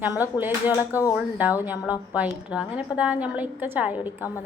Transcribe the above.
നമ്മളെ കുളിയജകളൊക്കെ ഓളുണ്ടാവും നമ്മളൊപ്പമായിട്ട്. അങ്ങനെ ഇപ്പോൾ ഇതാ നമ്മളിക്ക ചായ കുടിക്കാൻ.